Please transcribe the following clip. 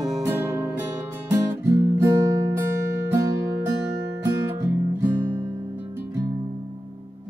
(no speech)